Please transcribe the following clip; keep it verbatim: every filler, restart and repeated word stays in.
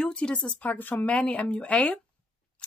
Beauty. Das ist praktisch von Manny M U A.